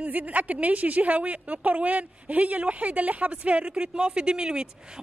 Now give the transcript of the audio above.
نزيد ناكد ماهيش جهوي، القروان هي الوحيدة اللي حابس فيها ال recrutement في 2008.